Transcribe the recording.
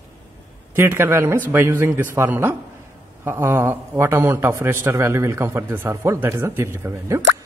Theoretical value means by using this formula, what amount of resistor value will come for this R4, that is the theoretical value.